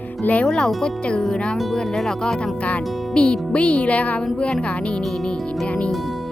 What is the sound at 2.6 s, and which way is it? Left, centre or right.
Speech, left.